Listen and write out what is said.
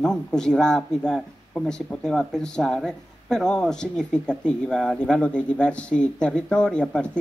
Non così rapida come si poteva pensare, però significativa a livello dei diversi territori, a partire